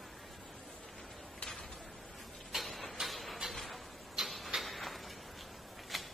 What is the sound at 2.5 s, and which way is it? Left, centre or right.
Tick-tock, centre.